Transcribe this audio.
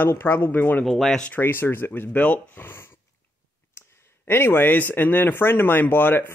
Probably one of the last Tracers that was built. Anyways, and then a friend of mine bought it.